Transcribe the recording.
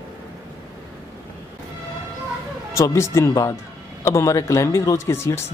24 दिन बाद अब हमारे क्लाइंबिंग रोज के सीड्स